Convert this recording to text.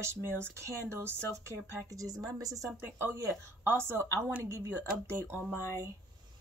Meals, candles, self-care packages. Am I missing something? Oh yeah. Also, I want to give you an update on my